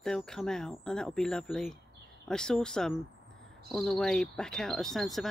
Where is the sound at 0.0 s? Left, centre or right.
Centre.